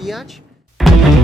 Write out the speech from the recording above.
Mijać.